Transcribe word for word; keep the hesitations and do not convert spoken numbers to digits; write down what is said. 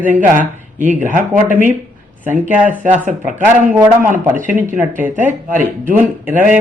విధంగా ఈ గ్రహ కూటమి సంఖ్యాశాస్త్ర ప్రకారం కూడా మనం పరిశీలించినట్లయితే, సారీ, జూన్ ఇరవై.